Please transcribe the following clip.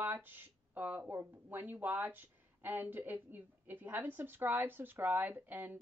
Watch or when you watch. And if you haven't subscribed, subscribe. And